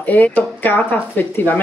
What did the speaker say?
E toccata affettivamente.